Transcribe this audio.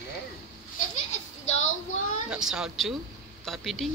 Is it a snow one? Nggak salju, tapi dingin.